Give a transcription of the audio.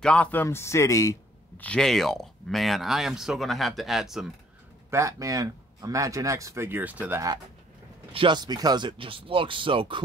Gotham City Jail. Man, I am so going to have to add some Batman Imaginext figures to that, just because it just looks so